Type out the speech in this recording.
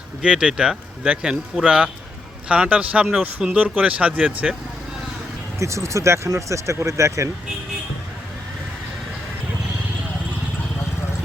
Gate এটা দেখেন, পুরা থানাটার সামনেও সুন্দর করে সাজিয়েছে। কিছু কিছু দেখানোর চেষ্টা করে দেখেন।